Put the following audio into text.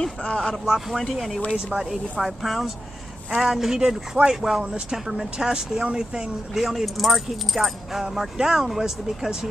Out of La Puente, and he weighs about 85 pounds. And he did quite well in this temperament test. The only mark he got marked down was because he